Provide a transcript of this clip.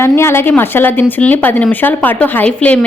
అన్ని అలాగే మసాలా దినుసుల్ని 10 నిమిషాల పాటు హై ఫ్లేమ్.